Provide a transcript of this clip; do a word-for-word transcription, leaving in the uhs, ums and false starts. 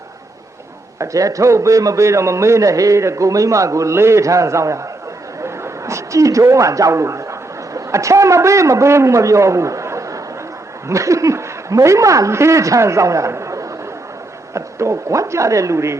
အထက်ထုတ်ပေးမပေးတော့မမေးနဲ့ဟေးတဲ့ကိုမိမကိုလေးထမ်းဆောင်ရကြည်တိုးမှကြောက်လို့အထက်မပေးမပေးဘူးမပြောဘူးမိမလေးထမ်းဆောင်ရအတော်ခွတ်ကြတဲ့လူတွေ။